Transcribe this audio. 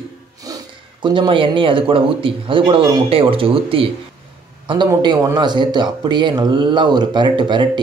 கொஞ்சமாக எண்ணெயை அது கூட ஊற்றி, அது கூட ஒரு முட்டையை உடச்சி ஊற்றி, அந்த முட்டையை ஒன்றா சேர்த்து அப்படியே நல்லா ஒரு பெரட்டு பெரட்டி.